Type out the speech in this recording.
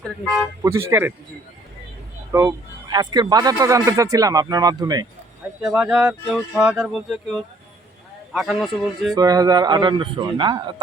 25 carat. তো আজকের বাজারটা জানতে চাচ্ছিলাম আপনার মাধ্যমে। আজকে বাজার কেউ 6000 বলছে, কেউ 5800 বলছে। 6000 5800 না?